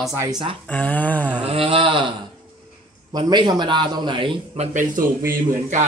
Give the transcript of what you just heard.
ไซค์ซะ มันไม่ธรรมดาตรงไหน มันเป็นสูบ V เหมือนกัน